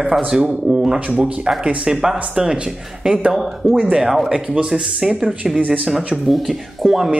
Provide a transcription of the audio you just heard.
Fazer o notebook aquecer bastante. Então, o ideal é que você sempre utilize esse notebook com a